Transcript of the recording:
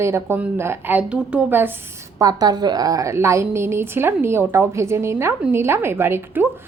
এরকম দুটো ব্যাস পাতার লাইন নিয়ে নিয়েছিলাম, নিয়ে ওটাও ভেজে নিলাম। এবার একটু